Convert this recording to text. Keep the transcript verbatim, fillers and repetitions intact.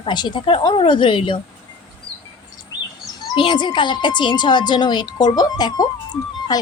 পাশে থাকার অনুরোধ রইল। পেঁয়াজের কালারটা চেঞ্জ হওয়ার জন্য ওয়েট করব। দেখো।